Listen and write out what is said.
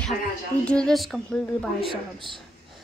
We do this completely by ourselves.